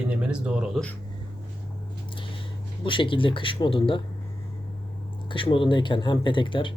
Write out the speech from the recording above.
İndirmeniz doğru olur. Bu şekilde kış modundayken hem petekler.